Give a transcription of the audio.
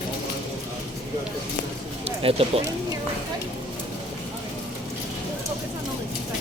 Ito po.